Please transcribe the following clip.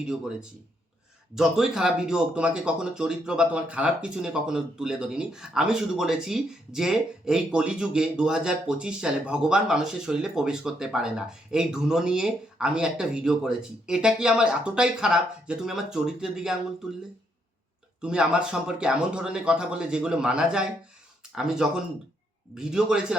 Video করেছি। যতই খারাপ ভিডিও হোক, তোমাকে কখনো চরিত্র বা তোমার খারাপ কিছু নিয়ে কখনো তুলে ধরিনি। আমি শুধু বলেছি যে এই কলিযুগে 2025 সালে ভগবান মানুষের শরীরে প্রবেশ করতে পারে না। এই ধুনো নিয়ে আমি একটা ভিডিও করেছি। এটা কি আমার এতটাই খারাপ যে তুমি আমার চরিত্রের দিকে আঙুল তুললে? তুমি আমার সম্পর্কে এমন ধরনের কথা বললে যেগুলো মানা যায়? আমি যখন ভিডিও করেছিলাম।